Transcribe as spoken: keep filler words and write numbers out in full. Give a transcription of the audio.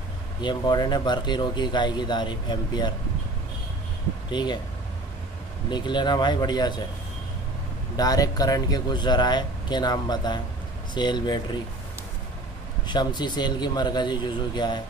ये इंपॉर्टेंट है, बरक़ी रो की इकाई की तारीफ एम्पियर, ठीक है, लिख लेना भाई बढ़िया से। डायरेक्ट करंट के कुछ ज़राए के नाम बताएं, सेल, बैटरी। शमसी सेल की मरकज़ी जुज़ू क्या है?